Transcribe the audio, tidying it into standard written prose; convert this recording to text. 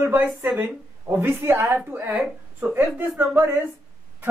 By 7, obviously I have to add. So if this number is